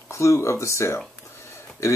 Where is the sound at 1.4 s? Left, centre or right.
Left.